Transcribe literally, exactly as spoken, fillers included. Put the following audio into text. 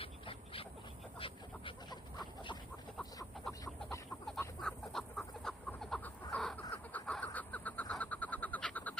(no speech)